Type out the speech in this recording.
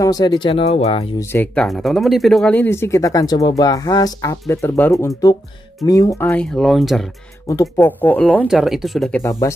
Sama saya di channel Wahyu Zekta. Nah teman-teman, di video kali ini sih kita akan coba bahas update terbaru untuk MIUI Launcher. Untuk Poco Launcher itu sudah kita bahas.